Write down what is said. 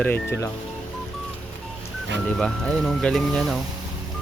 Diretso lang. O, di ba? Ayun, ang galing niya na oh.